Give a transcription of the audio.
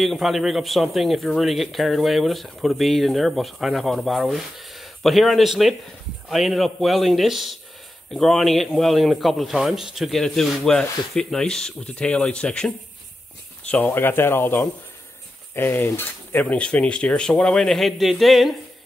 You can probably rig up something if you're really getting carried away with it. Put a bead in there, but I'm not going to bother with it. But here on this lip, I ended up welding this and grinding it and welding it a couple of times to get it to fit nice with the taillight section. So I got that all done and everything's finished here. So what I went ahead and did then